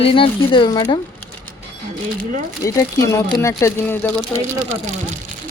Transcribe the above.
Cleaner কি দেবে madam? আর এইগুলো? এটা কি নতুন একটা জিনিস দেখো তো। এগুলো কত করে?